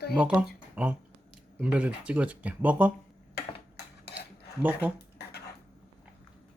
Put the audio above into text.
먹어? 어. 은별이도 찍어줄게. 먹어? 먹어.